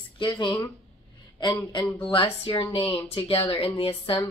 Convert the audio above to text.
Thanksgiving and bless your name together in the assembly.